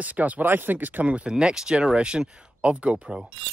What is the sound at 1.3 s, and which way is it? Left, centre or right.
Speech, centre.